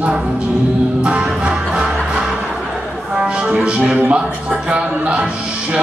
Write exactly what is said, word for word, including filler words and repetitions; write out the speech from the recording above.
Narodil. Ještě, že matka naše.